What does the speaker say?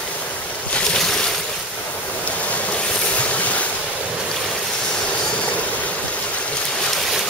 (no speech)